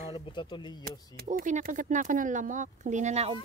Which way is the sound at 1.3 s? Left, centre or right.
Right.